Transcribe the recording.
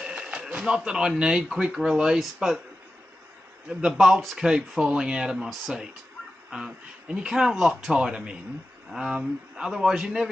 Not that I need quick release, but the bolts keep falling out of my seat. And you can't Loctite them in. Otherwise you're never